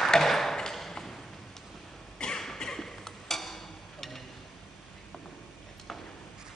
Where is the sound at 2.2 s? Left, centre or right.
Left.